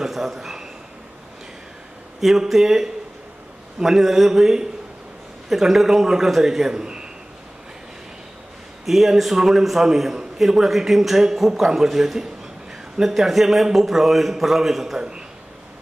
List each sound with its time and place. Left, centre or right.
0.0 s a sound: centre
2.1 s a man's voice: centre
8.8 s a man's voice: centre
15.0 s a man's voice: centre